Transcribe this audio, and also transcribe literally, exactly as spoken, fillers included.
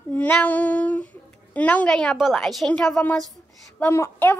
Não, não ganhou a bolacha. Então vamos, vamos, eu